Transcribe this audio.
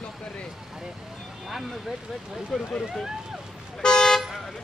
अरे ma'am, wait wait wait. रुको रुको रुको।